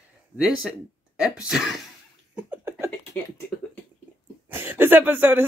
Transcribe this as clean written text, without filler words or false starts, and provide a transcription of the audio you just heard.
This episode... I can't do it. This episode is